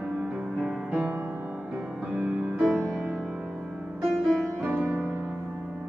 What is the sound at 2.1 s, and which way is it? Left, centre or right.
Music, right.